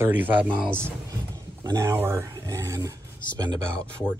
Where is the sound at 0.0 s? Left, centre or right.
Centre.